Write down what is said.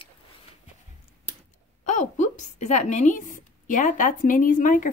Oh, whoops. Is that Minnie's? Yeah, that's Minnie's microphone.